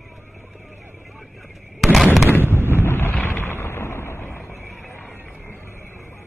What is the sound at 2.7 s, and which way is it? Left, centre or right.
Wind noise, left.